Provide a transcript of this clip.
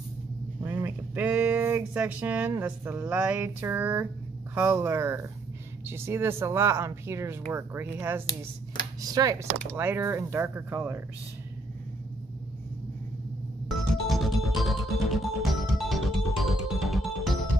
We're gonna make a big section. That's the lighter color. You see this a lot on Peter's work where he has these stripes of lighter and darker colors.